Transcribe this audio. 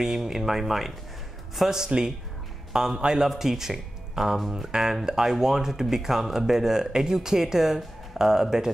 In my mind. Firstly, I love teaching, and I wanted to become a better educator, a better